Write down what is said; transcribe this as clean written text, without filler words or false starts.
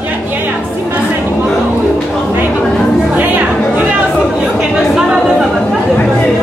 Yaya, simba sani moko oyo. Yaya, yo okende.